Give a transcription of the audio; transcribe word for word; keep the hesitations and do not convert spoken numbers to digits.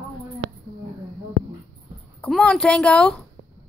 Come on, Tango.